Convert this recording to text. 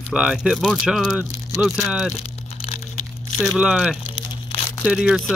Fly, Hitmonchan, Lotad, Sableye, Teddiursa.